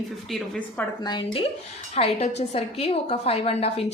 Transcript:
50 rupees పడుతున్నాయండి. Height వచ్చేసరికి ఒక 5.5 inch.